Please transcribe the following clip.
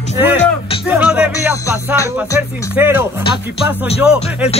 Tú no debías pasar, para ser sincero, aquí paso yo, el que